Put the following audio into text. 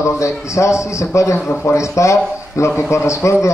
Donde quizás sí se puede reforestar lo que corresponde.